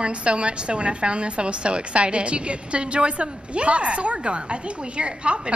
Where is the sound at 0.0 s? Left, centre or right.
Right.